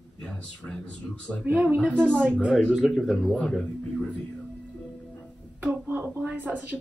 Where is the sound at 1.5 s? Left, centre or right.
Centre.